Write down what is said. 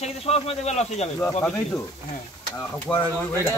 সবসময় দেখবে লসে যাবে। হবেই তো। হ্যাঁ।